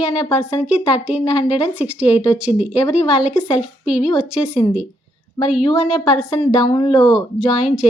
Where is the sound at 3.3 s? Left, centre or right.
Left.